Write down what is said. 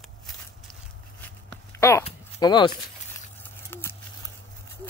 Oh, almost.